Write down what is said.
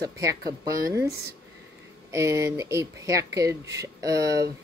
A pack of buns and a package of